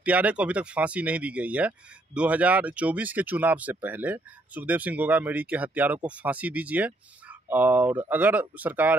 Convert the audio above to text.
हत्यारे को अभी तक फांसी नहीं दी गई है। 2024 के चुनाव से पहले सुखदेव सिंह गोगामेड़ी के हत्यारों को फांसी दीजिए। और अगर सरकार